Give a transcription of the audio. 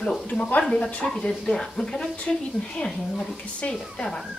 Blå. Du må godt ligge og tygge i den der, men kan du ikke tygge i den herhen, hvor de kan se dig? Der var den.